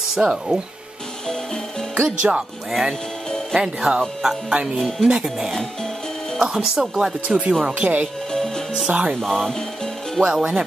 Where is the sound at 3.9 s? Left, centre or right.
Right.